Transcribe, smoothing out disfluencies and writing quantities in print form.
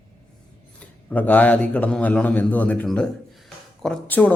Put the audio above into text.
ഇവിടെ കായ അതിൽ കിടന്ന് നല്ലോണം വെന്ത് വന്നിട്ടുണ്ട്. കുറച്ചുകൂടെ.